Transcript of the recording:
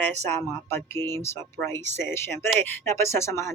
Mga pag-games, pa-prizes. Syempre, dapat sasamahan.